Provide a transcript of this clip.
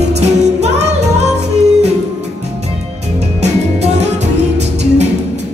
Between my love for you and what I need to do.